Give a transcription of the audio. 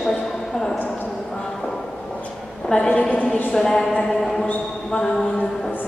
Vagy haladhatunk Már egyébként így is fel lehet tenni, most van annyi időnk.